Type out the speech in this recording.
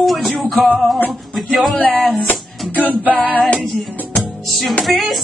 Would you call with your last goodbye? Yeah. Should be.